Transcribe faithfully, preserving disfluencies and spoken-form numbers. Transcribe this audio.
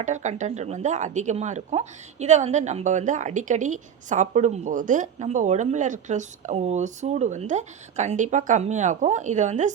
Water content வந்து அதிகமாக இருக்கும். இதை வந்து நம்ம வந்து அடிக்கடி சாப்பிடும்போது நம்ம உடம்புல இருக்கிற சூடு வந்து கண்டிப்பாக கம்மியாகும். இதை வந்து.